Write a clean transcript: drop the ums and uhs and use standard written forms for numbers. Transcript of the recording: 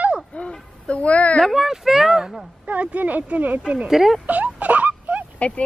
The worm. The worm fell? No, no. No, it didn't. It didn't. It didn't. Did it? I think.